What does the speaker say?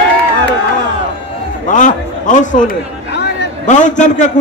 अरे वाह वाह, बहुत सोने, बहुत जम के।